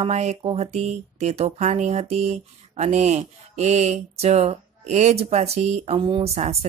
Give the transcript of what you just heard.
અમાયકો હતી, તે તોફાની હતી અને એ જ પાછી અમુ સાસરે.